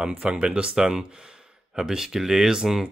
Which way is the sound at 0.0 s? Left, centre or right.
Centre.